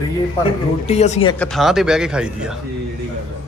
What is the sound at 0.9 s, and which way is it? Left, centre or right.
Speech, left.